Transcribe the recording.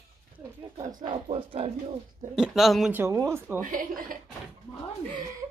Qué casado puede estar yo usted. Y da mucho gusto. Mano.